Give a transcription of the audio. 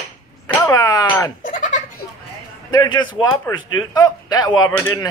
Come on! They're just Whoppers, dude. Oh, that Whopper didn't.